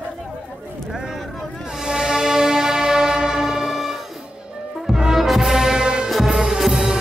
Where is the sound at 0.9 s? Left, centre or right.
Centre.